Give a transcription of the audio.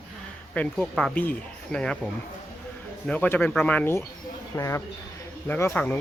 เป็นพวกบาร์บี้นะครับผม เนื้อก็จะเป็นประมาณนี้นะครับ แล้วก็ฝั่งนู้น